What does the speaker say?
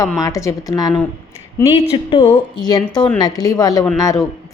మాట చెబుతున్నాను, నీ చుట్టూ ఎంతో నకిలీ వాళ్ళు ఉన్నారు.